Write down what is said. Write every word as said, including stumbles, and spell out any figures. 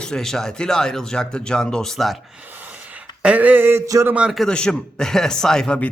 İşaretiyle ayrılacaktır can dostlar. Evet canım arkadaşım, sayfa bitti.